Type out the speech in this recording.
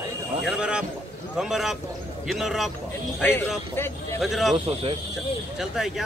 80 రూపాయలు, 90 రూపాయలు, 200 రూపాయలు, 5 రూపాయలు, 10 రూపాయలు. చల్తా है क्या?